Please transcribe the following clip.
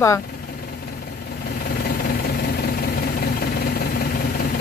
Ta.